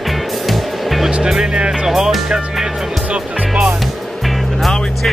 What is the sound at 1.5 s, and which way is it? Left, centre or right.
Music, right.